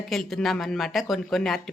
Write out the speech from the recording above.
వెళ్తున్నాం అనమాట. కొన్ని కొన్ని అరటి.